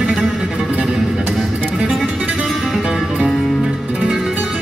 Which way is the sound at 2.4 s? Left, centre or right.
Centre.